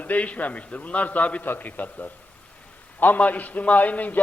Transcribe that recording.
Değişmemiştir. Bunlar sabit hakikatler. Ama içtimainin